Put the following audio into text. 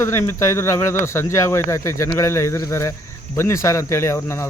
ನಿಮಿತ್ತ ಇದ್ರು ನಾವು ಹೇಳೋದು ಸಂಜೆ ಆಗೋಯ್ತಾಯ್ತು, ಜನಗಳೆಲ್ಲ ಎದುರಿದ್ದಾರೆ, ಬನ್ನಿ ಸರ್ ಅಂತೇಳಿ ಅವ್ರನ್ನ ನಾವು.